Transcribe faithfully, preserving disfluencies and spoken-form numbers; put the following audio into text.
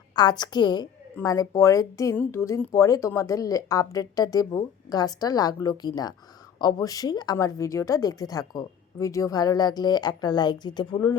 আজকে মানে পরের দিন, দুদিন পরে তোমাদের আপডেটটা দেব গাছটা লাগলো কি না। অবশ্যই আমার ভিডিওটা দেখতে থাকো। ভিডিও ভালো লাগলে একটা লাইক দিতে ভুলো না।